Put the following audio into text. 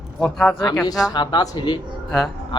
কথা যে আমি সাদা ছেলে। হ্যাঁ।